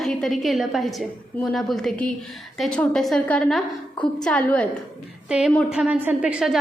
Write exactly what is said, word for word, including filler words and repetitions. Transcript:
काहीतरी केलं पाहिजे. मोना बोलते की ते छोटे सरकार ना खूप चालू आहेत, ते मोठ्या माणसांपेक्षा.